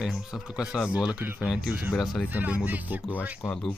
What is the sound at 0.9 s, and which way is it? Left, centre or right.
Speech, right.